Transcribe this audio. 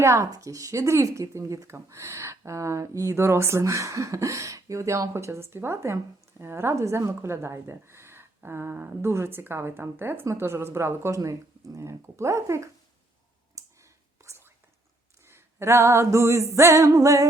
Колядки, щедрівки тим діткам і дорослим. І от я вам хочу заспівати «Радуй землю, коляда йде». Дуже цікавий там текст. Ми теж розбирали кожний куплетик. Послухайте. Радуй, земле,